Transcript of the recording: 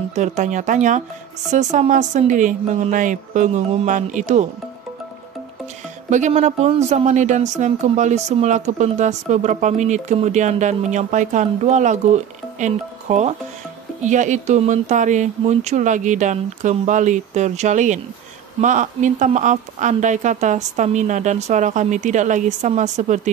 Tertanya-tanya sesama sendiri mengenai pengumuman itu. Bagaimanapun, Zamani dan Slam kembali semula ke pentas beberapa minit kemudian dan menyampaikan dua lagu encore, iaitu Mentari Muncul Lagi dan Kembali Terjalin. Minta maaf andai kata stamina dan suara kami tidak lagi sama seperti.